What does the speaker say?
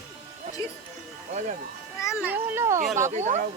কি হলো বাবু?